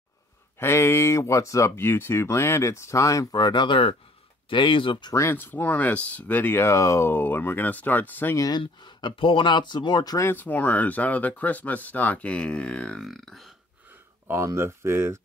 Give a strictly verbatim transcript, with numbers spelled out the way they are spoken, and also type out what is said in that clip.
Hey, what's up, YouTube land? It's time for another Days of Transformas video, and we're gonna start singing and pulling out some more Transformers out of the Christmas stocking. On the fifth.